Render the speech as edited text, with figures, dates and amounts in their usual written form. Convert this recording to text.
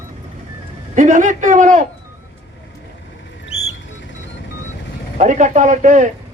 దీనన్నింటినీ మనం అరికట్టాలంటే.